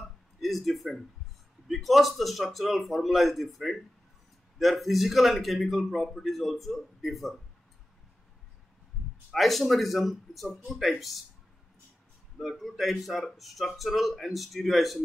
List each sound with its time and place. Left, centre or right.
0.0 s a sound: centre
1.7 s a man's voice: centre
9.3 s a man's voice: centre
12.4 s a man's voice: centre